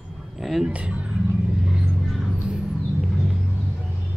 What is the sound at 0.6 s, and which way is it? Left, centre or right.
Speech, centre.